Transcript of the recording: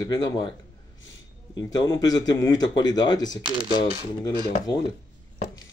Depende da marca. Então não precisa ter muita qualidade. Esse aqui é da, se não me engano, é da Vonner.